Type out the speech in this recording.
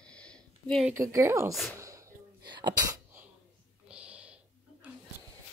Very good girls. Up.